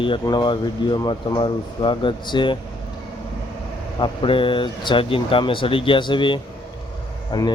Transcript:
એક નવા વિડીયોમાં તમારું સ્વાગત છે. આપણે જાગીને કામે ચડી ગયા છે અને.